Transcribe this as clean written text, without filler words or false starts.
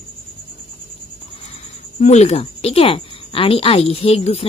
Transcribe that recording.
मुलगा, ठीक आहे, आणि आई हे एक दुसऱ्या.